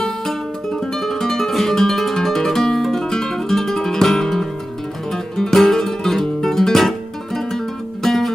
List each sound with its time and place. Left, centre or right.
0.0 s music: centre
2.1 s guitar: centre
5.1 s music: centre